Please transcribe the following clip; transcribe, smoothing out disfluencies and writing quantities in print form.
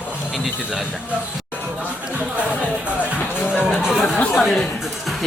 Hindi sila. これもし食べるって。